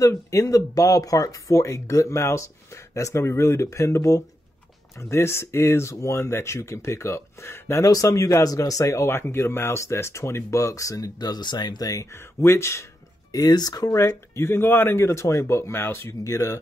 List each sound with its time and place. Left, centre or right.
0.0 s speech: left
5.0 s speech: left
7.9 s speech: left
8.3 s speech: left
12.4 s speech: left
13.3 s speech: left
13.9 s speech: left
16.3 s speech: left